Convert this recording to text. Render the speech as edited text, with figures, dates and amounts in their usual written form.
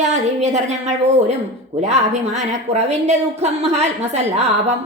ദിവ്യധർ ഞങ്ങൾ പോലും കുലാഭിമാനക്കുറവിന്റെ ദുഃഖം മഹാത്മസല്ലാപം.